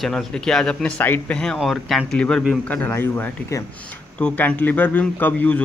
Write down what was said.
Channel. देखिए आज अपने साइट पे हैं और कैंटिलीवर बीम का ढलाई हुआ है, ठीक है। तो कैंटिलीवर बीम कब यूज़